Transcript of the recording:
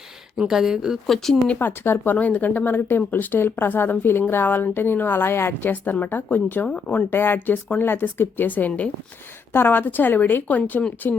ఇంకా అది చిన్ని పచ్చకర్పూరం, ఎందుకంటే మనకి టెంపుల్ స్టైల్ ప్రసాదం ఫీలింగ్ రావాలంటే నేను అలా యాడ్ చేస్తాను అనమాట. కొంచెం ఉంటే యాడ్ చేసుకోండి, లేకపోతే స్కిప్ చేసేయండి. తర్వాత చలివిడి కొంచెం చిన్న.